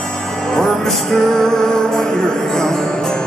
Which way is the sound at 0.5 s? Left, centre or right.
Centre.